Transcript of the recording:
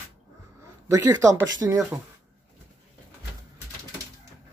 Таких там почти нету.